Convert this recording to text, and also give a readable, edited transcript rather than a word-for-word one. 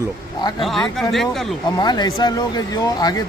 आकर देख कर लो और माल ऐसा लो कि जो आगे।